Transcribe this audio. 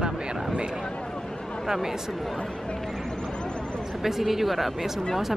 Rame-rame, rame semua. Sampai sini juga rame semua.